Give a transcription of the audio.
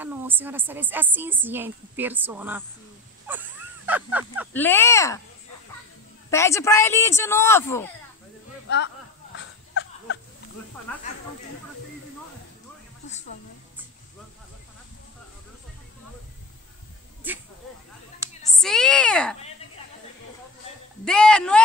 No, senhora Ceres, é assim sim, em persona. Lê! Pede pra ele ir de novo. Sim! De